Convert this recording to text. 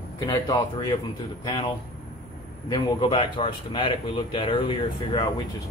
Connect all three of them to the panel. Then we'll go back to our schematic we looked at earlier, figure out which is